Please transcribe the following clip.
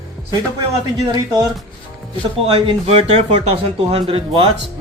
So ito po yung ating generator. Ito po ay inverter 4,200 watts.